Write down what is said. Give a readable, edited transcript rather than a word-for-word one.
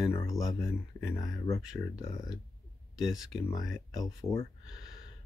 Or 11, and I ruptured the disc in my L4.